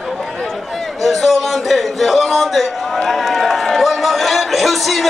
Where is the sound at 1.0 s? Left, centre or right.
Centre.